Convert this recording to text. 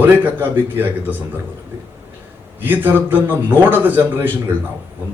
ಅವರೇ ಕಕ್ಕಾಬಿಕ್ಕಿಯಾಗಿದ್ದ ಸಂದರ್ಭದಲ್ಲಿ ಈ ಥರದ್ದನ್ನು ನೋಡದ ಜನರೇಷನ್ಗಳು ನಾವು. ಒಂದು.